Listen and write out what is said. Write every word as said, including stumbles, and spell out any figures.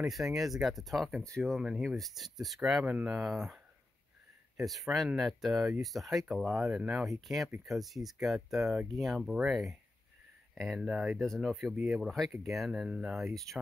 Funny thing is, I got to talking to him, and he was t- describing uh, his friend that uh, used to hike a lot, and now he can't because he's got uh, Guillain-Barré, and uh, he doesn't know if he'll be able to hike again, and uh, he's trying.